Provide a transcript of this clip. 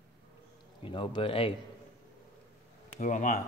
You know, but hey, who am I?